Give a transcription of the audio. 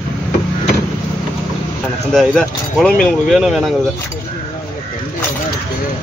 அந்த இதை குழம்பு மீன் உங்களுக்கு வேணும் வேணாங்கிறத.